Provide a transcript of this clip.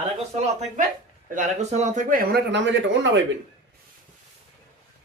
আরেক সালোয়ার থাকবে, আরেক সালোয়ার থাকবে, এমন একটা নামে যেটা অন্য পাইবেন।